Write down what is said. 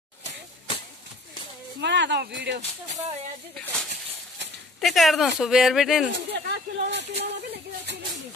बनाता हूँ वीडियो। ते कर दो सुबेर बिटिन।